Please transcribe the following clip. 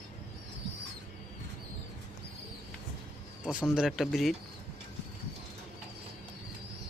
পছন্দের একটা ব্রিড।